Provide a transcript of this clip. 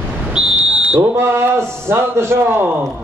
Thomas Andersson.